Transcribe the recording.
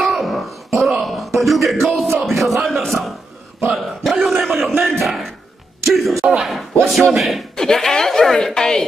But you get gold star because I mess up. But write your name on your name tag. Jesus. All right, what's your name? Your answer is A.